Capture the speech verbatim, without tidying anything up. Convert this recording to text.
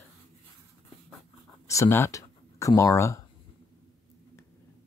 Sanat Kumara.